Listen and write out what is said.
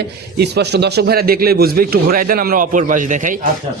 স্পষ্ট দর্শক ভাইরা দেখলেই বুঝবে। একটু ঘোরাই দেন, আমরা অপর পাশ দেখাই। আচ্ছা।